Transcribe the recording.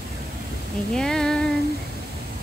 Ayan.